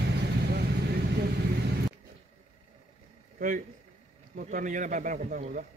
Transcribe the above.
Köy muhtarının yerine ben okudum burada.